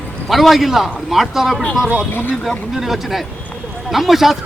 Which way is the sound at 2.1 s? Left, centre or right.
Left.